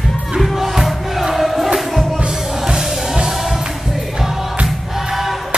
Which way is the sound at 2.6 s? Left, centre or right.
Right.